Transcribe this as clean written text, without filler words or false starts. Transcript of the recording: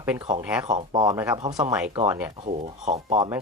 เป็นของแท้ของปลอมนะครับเพราะสมัยก่อนเนี่ยโอ้โหของปลอมแม่ง